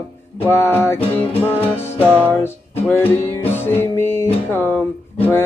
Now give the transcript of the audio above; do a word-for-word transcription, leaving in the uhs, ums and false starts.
Why keep my stars? Where do you see me come? When